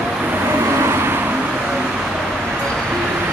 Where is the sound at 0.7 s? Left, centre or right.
Right.